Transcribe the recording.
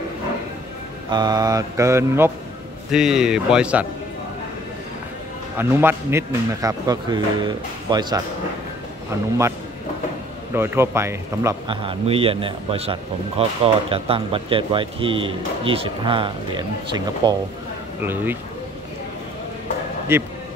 เกินงบที่บริษัท อนุมัตินิดนึงนะครับ ก็คือบริษัท อนุมัติ โดยทั่วไปสำหรับอาหารมื้อเย็นเนี่ยบริษัทผมเขาก็จะตั้ง budget ไว้ที่ 25 เหรียญสิงคโปร์หรือ